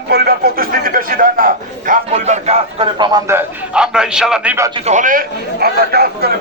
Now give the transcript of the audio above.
পরিবার প্রতিশ্রুতি বেশি দেয় না, খান পরিবার কাজ করে প্রমাণ দেয়। আমরা ইনশাল্লাহ নির্বাচিত হলে আমরা কাজ করে।